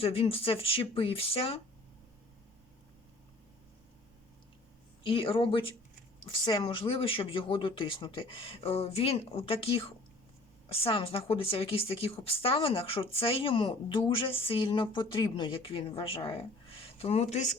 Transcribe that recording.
Він в це вчепився і робить все можливе, щоб його дотиснути. Він у таких сам знаходиться в якихось таких обставинах, що це йому дуже сильно потрібно, як він вважає. Тому тиск.